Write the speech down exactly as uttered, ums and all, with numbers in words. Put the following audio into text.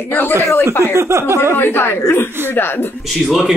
You're literally fired. You're literally fired. You're done. She's looking.